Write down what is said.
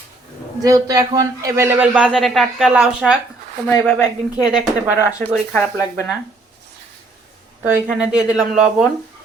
যেহেতু এখন অ্যাভেলেবেল বাজারে টাটকা লাউ শাক, তোমরা এভাবে একদিন খেয়ে দেখতে পারো, আশা করি খারাপ লাগবে না। তো এখানে দিয়ে দিলাম লবণ।